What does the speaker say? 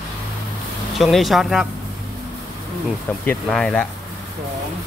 ช่วงนี้ช็อตครับ สมคิดมาอีกแล้ว สอง